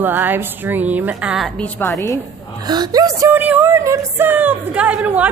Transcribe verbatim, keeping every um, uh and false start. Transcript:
Live stream at Beachbody. There's Tony Horton himself, the guy I've been watching.